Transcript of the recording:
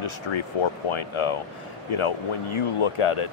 Industry 4.0, you know, when you look at it,